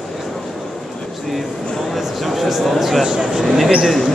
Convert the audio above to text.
Czyli pomysł wziął się stąd, że nie wiedzieli,